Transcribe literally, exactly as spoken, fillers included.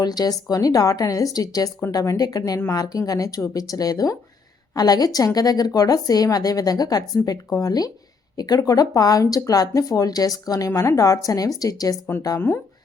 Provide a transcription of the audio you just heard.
Fold చేసుకొని dot అనేది stitch చేసుకుంటామండి. ఇక్కడ నేను మార్కింగ్ అనేది చూపించలేదు. అలాగే చంక దగ్గర కూడా సేమ్ అదే విధంగా కట్స్ని పెట్టుకోవాలి. ఇక్కడ కూడా పావించు క్లాత్ని ఫోల్డ్ చేసుకొని మనం డాట్స్ అనేవి స్టిచ్ చేసుకుంటాము.